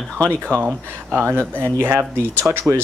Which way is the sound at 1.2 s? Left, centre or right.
Right.